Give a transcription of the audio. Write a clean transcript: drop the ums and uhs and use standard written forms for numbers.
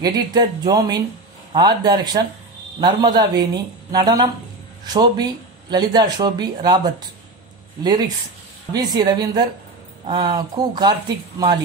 Editor Jomin, art direction Narmada Veni, நடனம் Shobi Lalitha Shobi Robert, lyrics VC Ravinder, Ku Karthik Mali.